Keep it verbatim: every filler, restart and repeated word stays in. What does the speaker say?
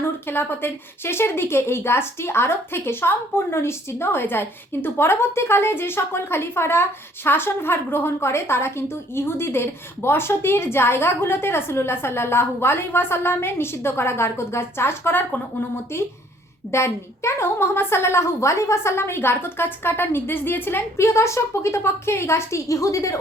খেলাফতের শেষের দিকে এই গাছটি আরব থেকে সম্পূর্ণ নিশ্চিহ্ন হয়ে যায়। কিন্তু পরবর্তীকালে যে সকল খলিফারা শাসনভার গ্রহণ করে, তারা কিন্তু ইহুদিদের বসতির জায়গাগুলোতে রাসূলুল্লাহ সাল্লাল্লাহু আলাইহি ওয়াসাল্লামের নিষিদ্ধ করা গারকদ গাছ চাষ করার কোনো অনুমতি দেননি। কেন মোহাম্মদ সাল্লাল্লাহু আলাইহি ওয়াসাল্লাম এই গারকদ গাছ কাটার নির্দেশ দিয়েছিলেন? প্রিয় দর্শক, প্রকৃতপক্ষে এই গাছটি ইহুদিদের